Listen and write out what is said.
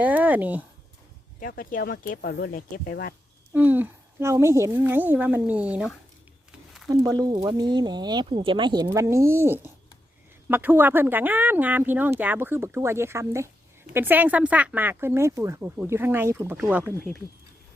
อนี่ เจ้าก็เที่ยวมาเก็บเอารถเลยเก็บไปวัด เราไม่เห็นไงว่ามันมีเนาะ มันบ่รู้ว่ามีแหมเพิ่งจะมาเห็นวันนี้ บักทั่วเพิ่นก็งามงามพี่น้องจ๋าบ่คือบักทั่วยายคำเด้ เป็นแซงซ้ำซะหมากเพิ่นแม่ผู้อยู่ทางในผู้บักทั่วเพิ่นพี่พี่